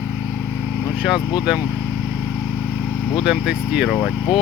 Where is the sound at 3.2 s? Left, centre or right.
Centre.